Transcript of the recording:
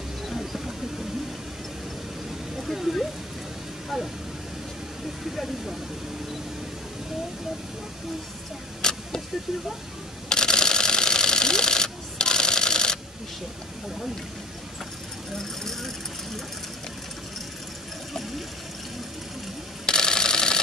Qu'est-ce que tu veux? Alors, qu'est-ce que tu veux aller voir? Qu'est-ce que tu veux voir? Le chien. Alors, on y va. Alors, là.